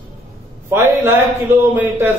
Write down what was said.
5 lakh kilometre.